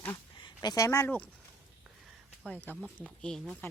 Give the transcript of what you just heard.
เอาไปใส่มาลูก อ้อยก็มาปลูกเองเนาะค่ะ